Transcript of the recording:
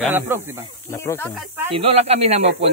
La próxima. La próxima. Y no la camisa me voy a poner.